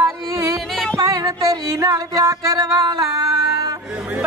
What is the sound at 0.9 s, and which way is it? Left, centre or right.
Music, right.